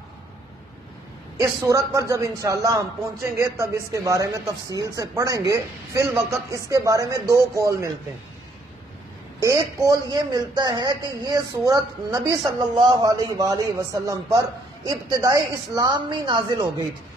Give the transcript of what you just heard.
इस सूरत पर जब इंशाअल्लाह हम पहुंचेंगे तब इसके बारे में तफसील से पढ़ेंगे। फिल वक्त इसके बारे में दो कौल मिलते हैं। एक कौल ये मिलता है कि ये सूरत नबी सल्लल्लाहु अलैहि वसल्लम पर इब्तिदाई इस्लाम में नाजिल हो गई थी।